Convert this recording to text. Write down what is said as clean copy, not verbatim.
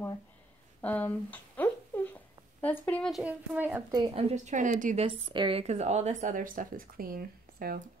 More. That's pretty much it for my update. I'm just trying to do this area because all this other stuff is clean. So